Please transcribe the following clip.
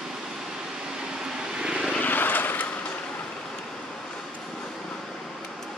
(no speech)